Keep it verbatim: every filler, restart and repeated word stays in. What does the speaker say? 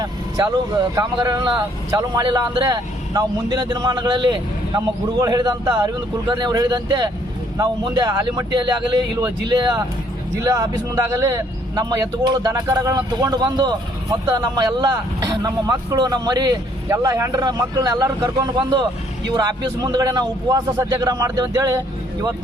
ಚಾಲು ಕಾಮಗಾರಿಗಳನ್ನ ಚಾಲು ಮಾಡಿಲ್ಲ ಅಂದರೆ ನಾವು ಮುಂದಿನ ದಿನಮಾನಗಳಲ್ಲಿ ನಮ್ಮ ಗುರುಗಳು ಹೇಳಿದಂಥ, ಅರವಿಂದ್ ಕುಲಕರ್ಣಿ ಅವರು ಹೇಳಿದಂತೆ, ನಾವು ಮುಂದೆ ಆಲಿಮಟ್ಟಿಯಲ್ಲಿ ಆಗಲಿ ಇಲ್ವ ಜಿಲ್ಲೆಯ ಜಿಲ್ಲಾ ಆಫೀಸ್ ಮುಂದಾಗಲಿ ನಮ್ಮ ಎತ್ತುಗಳು, ದನಕರಗಳನ್ನ ತಗೊಂಡು ಬಂದು ಮತ್ತು ನಮ್ಮ ಎಲ್ಲ ನಮ್ಮ ಮಕ್ಕಳು, ನಮ್ಮ ಮರಿ ಎಲ್ಲ ಹೆಂಡ್ರ ಮಕ್ಕಳನ್ನ ಎಲ್ಲರೂ ಕರ್ಕೊಂಡು ಬಂದು ಇವ್ರ ಆಫೀಸ್ ಮುಂದ್ಗಡೆ ನಾವು ಉಪವಾಸ ಸತ್ಯಾಗ್ರಹ ಮಾಡ್ತೇವೆ ಅಂತೇಳಿ ಇವತ್ತು.